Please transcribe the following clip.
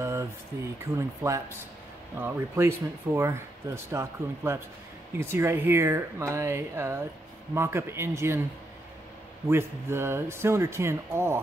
Of the cooling flaps, replacement for the stock cooling flaps. You can see right here my Mockup engine with the cylinder 10 off.